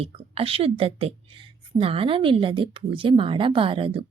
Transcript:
ಅಶುದ್ಧತೆ, ಸ್ನಾನವಿಲ್ಲದೆ ಪೂಜೆ ಮಾಡಬಾರದು.